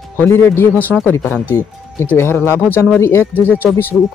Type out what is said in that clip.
ହୋଲିରେ ଡିଏ ଘୋଷଣା କରିପାରନ୍ତି, କିନ୍ତୁ ଏହାର ଲାଭ ଜାନୁଆରୀ 1, 2024ରୁ।